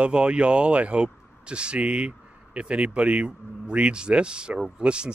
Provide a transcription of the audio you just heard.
Love all y'all. I hope to see if anybody reads this or listens.